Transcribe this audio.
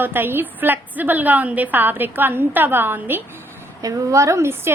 అవుతాయి. ఫ్లెక్సిబుల్గా ఉంది ఫ్యాబ్రిక్, అంతా బాగుంది. ఎవ్వరు మిస్.